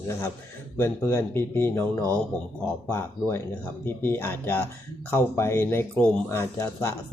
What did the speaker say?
นะครับ เพื่อนๆพี่ๆน้องๆผมขอฝากด้วยนะครับ พี่ๆอาจจะเข้าไปในกลุ่มอาจจะสะ